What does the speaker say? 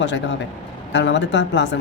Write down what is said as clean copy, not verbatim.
বসাইতে হবে, কারণ আমাদের তো আর প্লাসের।